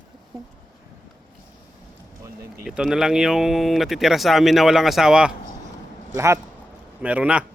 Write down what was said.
Ito na lang yung natitira sa amin na walang asawa. Lahat, meron na.